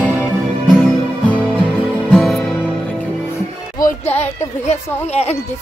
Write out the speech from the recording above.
Thank you. Watch that previous song and this.